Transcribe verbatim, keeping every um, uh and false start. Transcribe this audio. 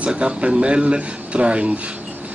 K M L Triumph.